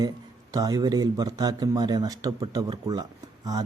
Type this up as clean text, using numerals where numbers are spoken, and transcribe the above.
തായ്വരയിൽ ഭർത്താക്കന്മാരെ നഷ്ടപ്പെട്ടവർക്കുള്ള.